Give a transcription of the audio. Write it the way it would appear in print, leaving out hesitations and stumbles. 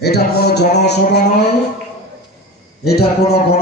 এটা কোনো জনসভা নয়, এটা কোনো।